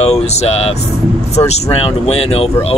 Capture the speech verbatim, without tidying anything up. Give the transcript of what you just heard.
Uh, first round win over.